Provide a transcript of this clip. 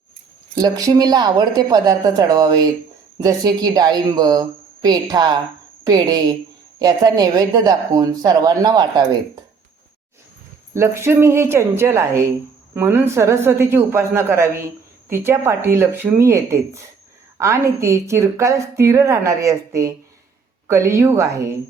लक्ष्मीला आवडते पदार्थ चढवावेत, जसे की डाळिंब, पेठा, पेढे याचा नैवेद्य दाखवून सर्वांना वाटावेत. लक्ष्मी ही चंचल आहे, म्हणून सरस्वतीची उपासना करावी. तिच्या पाठी लक्ष्मी येतेच आणि ती चिरकाल स्थिर राहणारी असते. कलियुग आहे.